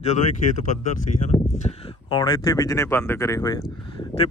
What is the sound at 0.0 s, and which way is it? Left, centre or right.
Speech, centre.